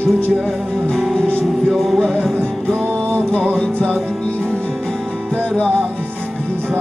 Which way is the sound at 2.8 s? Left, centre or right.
Right.